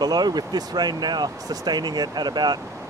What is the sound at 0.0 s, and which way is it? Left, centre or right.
Speech, right.